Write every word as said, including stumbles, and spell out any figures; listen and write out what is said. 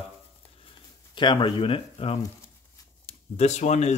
Camera unit. Um, this one is.